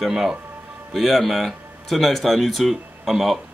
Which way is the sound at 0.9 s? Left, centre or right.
Centre.